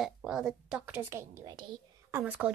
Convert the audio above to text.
While the doctor's getting you ready, I must called.